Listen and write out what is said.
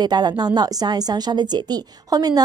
打打闹闹、相爱相杀的姐弟。后面呢？